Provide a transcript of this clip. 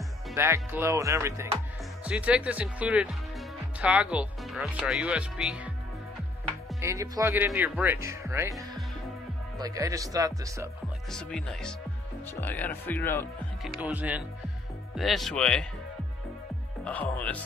Back glow and everything. So you take this included toggle, or I'm sorry, USB, and you plug it into your bridge, right? Like, I just thought this up. I'm like, this will be nice. So I gotta figure out, I think it goes in this way. Oh, this